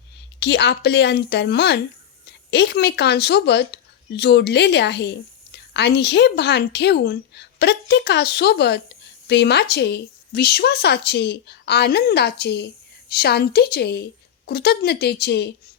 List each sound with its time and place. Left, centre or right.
0.3 s speech: left